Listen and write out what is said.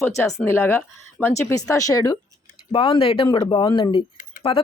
వచ్చేస్తుంది ఇలాగా. మంచి పిస్తా షేడు బాగుంది, ఐటమ్ కూడా బాగుందండి.